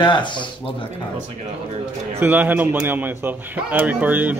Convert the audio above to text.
Yes, love that card. Plus I get 120 Since I had no money on myself, I record you.